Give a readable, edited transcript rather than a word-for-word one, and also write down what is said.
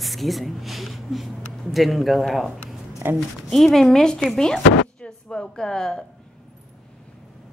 Excuse me. Didn't go out. And even Mr. Bentley just woke up.